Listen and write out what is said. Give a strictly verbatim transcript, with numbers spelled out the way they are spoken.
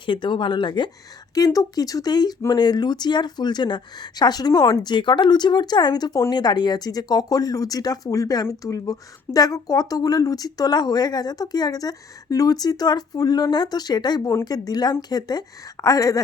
খেতেও ভালো লাগে। কিন্তু কিছুতেই মানে লুচি আর ফুলছে না। শাশুড়ি মা যে কটা লুচি পড়ছে, আর আমি তো ফোন নিয়ে দাঁড়িয়ে আছি যে কখন লুচিটা ফুলবে আমি তুলবো। দেখো কতগুলো লুচি তোলা হয়ে গেছে, তো কী আর গেছে, লুচি তো আর ফুললো না, তো সেটাই বোনকে দিলাম খেতে। আর।